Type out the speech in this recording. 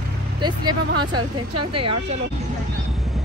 तो इसलिए हम वहाँ चलते यार, चलो।